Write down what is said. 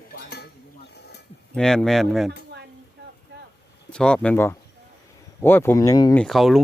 แม่นแม่นแม่น ทั้งวันชอบชอบ ชอบแม่นบ่ โอ้ยผมยังนี่เขาลุง